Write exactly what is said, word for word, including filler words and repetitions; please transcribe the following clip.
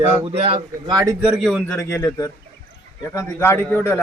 उद्या गाडीत जर घेऊन जर गेले तर एखादी गाडी केवढ्याला?